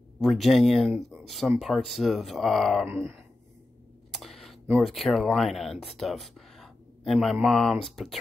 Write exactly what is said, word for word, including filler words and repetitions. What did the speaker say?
Virginia and some parts of um, North Carolina and stuff. And my mom's paternal.